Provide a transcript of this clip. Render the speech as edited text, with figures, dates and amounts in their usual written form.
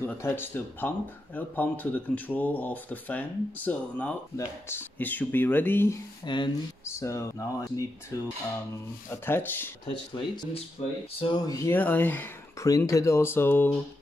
To attach the pump, air pump to the control of the fan. So now that it should be ready, and so now I need to attach plate. So here I printed also.